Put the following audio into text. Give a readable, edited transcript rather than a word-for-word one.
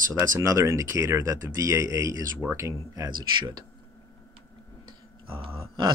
So that's another indicator that the VAA is working as it should.